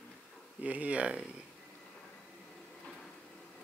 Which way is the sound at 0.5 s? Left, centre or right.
Centre.